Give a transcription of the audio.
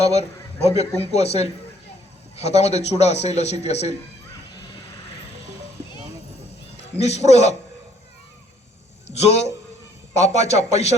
भव्य कुंकू असेल, हातामध्ये चुडा असेल, अशी ती असेल. निस्पृह, जो पापाच्या पैशा.